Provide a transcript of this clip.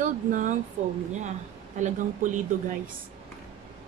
Ng foam niya. Talagang pulido, guys.